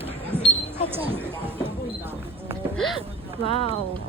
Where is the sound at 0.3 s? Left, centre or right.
Centre.